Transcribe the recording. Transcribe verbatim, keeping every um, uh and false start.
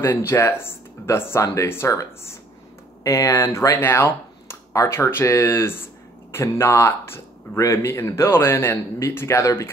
Than just the Sunday service. And right now, our churches cannot really meet in the building and meet together because